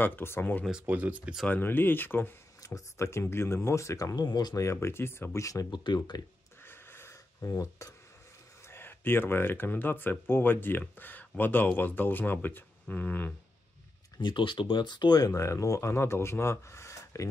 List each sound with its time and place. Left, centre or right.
0.0 s speech: left
0.8 s speech: centre
1.5 s speech: left
2.6 s speech: left
4.6 s speech: left
6.1 s speech: left
6.6 s a sound: left
7.4 s speech: left
7.8 s speech: left
8.6 s speech: left
14.2 s speech: left